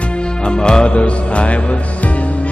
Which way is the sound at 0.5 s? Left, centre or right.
Left.